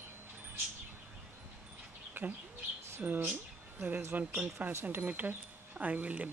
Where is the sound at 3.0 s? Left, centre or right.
Right.